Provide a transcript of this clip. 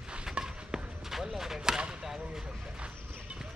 మళ్ళీ ఒక 2 సార్లు త్యాగం చేసి వచ్చా.